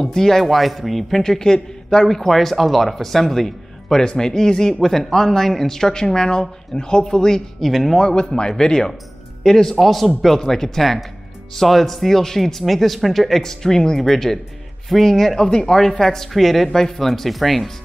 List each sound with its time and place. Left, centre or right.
0.0 s speech: centre
1.2 s a man's voice: centre
2.0 s speech: centre
4.0 s speech: centre
7.6 s speech: centre
8.0 s speech: centre
9.8 s speech: centre